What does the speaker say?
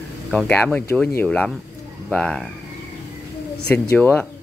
Con cảm ơn Chúa nhiều lắm và xin Chúa.